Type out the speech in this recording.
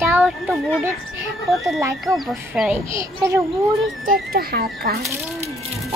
এটাও একটু বুড়ির মতো লাগে অবশ্যই, সেটা বুড়ির একটু হালকা।